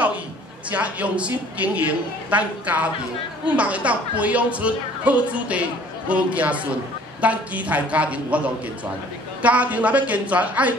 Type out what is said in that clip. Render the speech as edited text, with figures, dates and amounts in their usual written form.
育，诚用心经营咱家庭，毋望会当培养出好子弟、好子孙。咱期待家庭有法度健全，家庭若欲健全，爱。